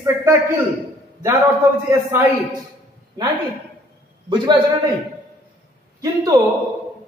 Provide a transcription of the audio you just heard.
ସ୍ପେକ୍ଟାକିଲ, ଯାହାର ଅର୍ଥ ହଉଛି ଏ ସାଇଟ୍, ନା କି? ବୁଝିପାରୁଛ ନା ନାଇଁ? କିନ୍ତୁ।